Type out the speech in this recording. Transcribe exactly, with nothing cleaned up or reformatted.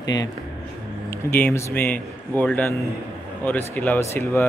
हैं गेम्स में गोल्डन और इसके अलावा सिल्वर।